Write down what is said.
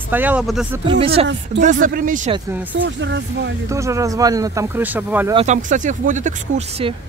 Стояла бы достопримечательность. Тоже развалина. Тоже развалина, там крыша обвалена. А там, кстати, вводят экскурсии.